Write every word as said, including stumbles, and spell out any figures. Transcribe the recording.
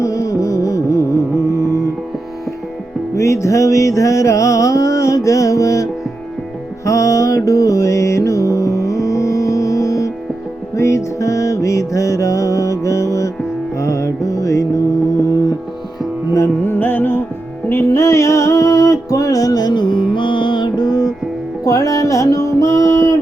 ವಿಧ ವಿಧ ರಾಗವ ಹಾಡುವೆನು, ವಿಧ ವಿಧ ರಾಗವ ಹಾಡುವೆನು. ನನ್ನನು ನಿನ್ನಯ ಕೊಳಲನು ಮಾಡು, ಕೊಳಲನು ಮಾಡು.